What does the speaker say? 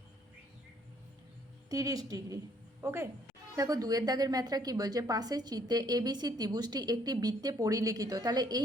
30 degree. ওকে, দেখো দুয়ের দাগের ম্যাথটা কি বলছে, পাশের চিত্রে এবিসি ত্রিভুজটি একটি বৃত্তে পরিলিখিত। তাহলে এই